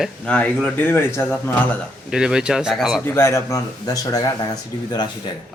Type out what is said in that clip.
না, এগুলো delivery charge আপনার আলাদা। Delivery charge Dhaka city বাইরে আপনার 150 টাকা, ঢাকা সিটির ভিতরে 80 টাকা।